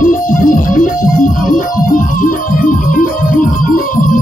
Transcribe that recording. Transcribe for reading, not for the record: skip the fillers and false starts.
(no speech)